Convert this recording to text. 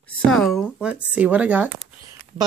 So let's see what I got.